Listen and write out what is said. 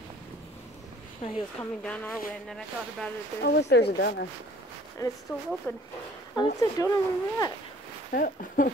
Oh, he was coming down our way, and then I thought about it. Oh, look, there's a donut. And it's still open. Oh, that's a donut where we're at. Yep.